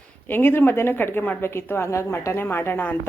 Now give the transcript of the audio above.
ಹೆಂಗಿದ್ರು ಮಧ್ಯಾಹ್ನಕ್ಕೆ ಅಡುಗೆ ಮಾಡಬೇಕಿತ್ತು, ಹಂಗಾಗಿ ಮಟನೇ ಮಾಡೋಣ ಅಂತ.